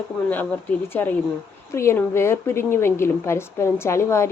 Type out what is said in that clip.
അവർ തിരിച്ചറിയുന്നു. പ്രിയനും വേർപിരിഞ്ഞുവെങ്കിലും പരസ്പരം ചളിവാരി.